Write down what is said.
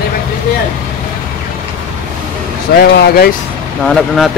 So ayan mga guys, nahanap na natin.